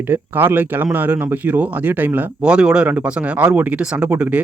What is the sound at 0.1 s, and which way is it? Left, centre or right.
Speech, right.